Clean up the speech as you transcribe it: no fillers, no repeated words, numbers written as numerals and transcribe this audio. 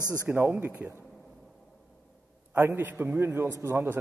Ist es genau umgekehrt. Eigentlich bemühen wir uns besonders.